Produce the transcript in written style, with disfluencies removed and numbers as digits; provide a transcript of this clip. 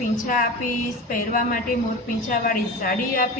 પીંછા આપીશ, પહેરવા માટે મોરપીંછાવાળી સાડી આપીશ.